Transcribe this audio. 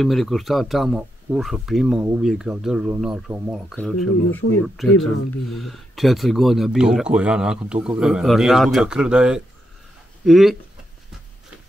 Mi rekao šta tamo, ušao primao, uvijek ga držao, znaš, ovo malo krčeno, Još uvijek pribran bio. 4 godine bio. Toliko, ja, nakon toliko vremena. Nije izgubio krv da je. I